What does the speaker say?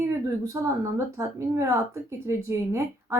Ve duygusal anlamda tatmin ve rahatlık getireceğini.